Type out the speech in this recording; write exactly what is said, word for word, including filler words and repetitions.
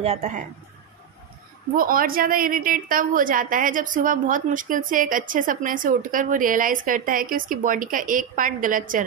जाता है। वो और ज़्यादा इरिटेट तब हो जाता है जब सुबह बहुत मुश्किल से एक अच्छे सपने से उठकर वो रियलाइज़ करता है कि उसकी बॉडी का एक पार्ट गलत चल।